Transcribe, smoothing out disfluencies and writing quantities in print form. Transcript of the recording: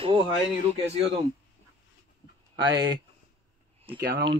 ओ हाय नीरू, कैसी हो तुम? हाय, ये कैमरा ऑन।